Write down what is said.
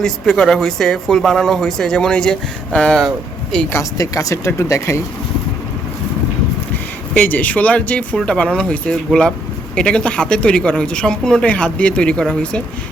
Spray করা হয়েছে, ফুল বানানো হয়েছে। যেমন এই যে এই কাছ থেকে কাছেরটা একটু দেখাই। এই যে শোলার যে ফুলটা বানানো হয়েছে গোলাপ, এটা কিন্তু হাতে তৈরি করা হয়েছে, সম্পূর্ণটাই হাত দিয়ে তৈরি করা হয়েছে।